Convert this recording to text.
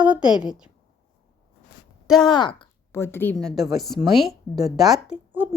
9? Так, потрібно до 8 додати 1.